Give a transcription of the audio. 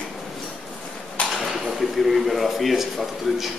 Fatto qualche tiro libero alla fine, si è fatto 13.